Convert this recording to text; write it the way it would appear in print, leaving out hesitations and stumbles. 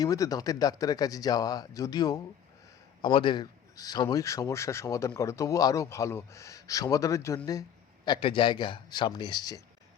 নিয়মিত দাঁতের ডাক্তারের কাছে যাওয়া যদিও আমাদের সাময়িক সমস্যার সমাধান করে, তবু আরও ভালো সমাধানের জন্যে একটা জায়গা সামনে এসছে।